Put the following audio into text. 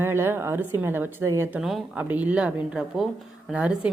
மேலே அரிசி மேலே வச்சு தான் ஏற்றணும். அப்படி இல்லை அப்படின்றப்போ அந்த அரிசி.